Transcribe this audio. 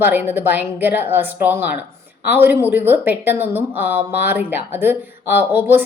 പറയുന്നത് ഭയങ്കര സ്ട്രോങ് ആണ്. ആ ഒരു മുറിവ് പെട്ടെന്നൊന്നും മാറില്ല. അത് ഓപ്പോസിറ്റ്.